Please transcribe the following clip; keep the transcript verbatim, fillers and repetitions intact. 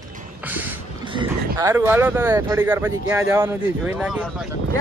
સારું હાલો, તમે થોડીક વાર પછી ક્યાં જવાનું છે જોઈ નાખી.